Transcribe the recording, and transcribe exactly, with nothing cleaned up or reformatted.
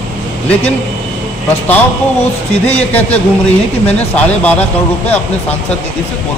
लेकिन प्रस्ताव को वो सीधे ये कहते घूम रही है कि मैंने साढ़े बारह करोड़ रुपए अपने सांसद निधि से।